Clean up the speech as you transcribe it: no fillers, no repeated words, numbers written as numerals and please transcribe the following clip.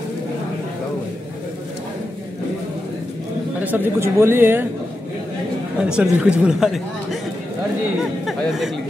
अरे सर जी कुछ बोलिए। अरे सर जी कुछ बोला रहे। सर जी अरे देख लीजिए।